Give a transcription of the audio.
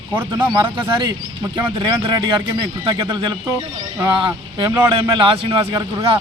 కోరుతున్నాం. మరొకసారి ముఖ్యమంత్రి రేవంత్ రెడ్డి గారికి మేము కృతజ్ఞతలు తెలుపుతూ వేములవాడ ఎమ్మెల్యే are Srinivas గారికి కూడా.